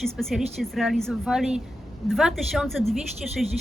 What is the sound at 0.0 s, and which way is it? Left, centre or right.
Speech, centre.